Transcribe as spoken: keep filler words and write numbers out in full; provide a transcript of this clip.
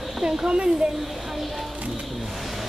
Dann kommen denn die anderen.